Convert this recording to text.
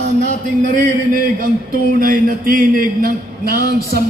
Nating naririnig ang tunay na tinig ng.